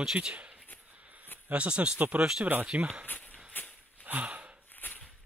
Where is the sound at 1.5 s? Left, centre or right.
Right.